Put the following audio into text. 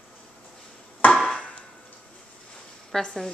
Preston's